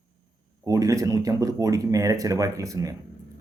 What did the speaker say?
കോടികൾ 150 കോടിക്ക് മേലെ ചിലവാക്കിയുള്ള സിനിമയാണ്.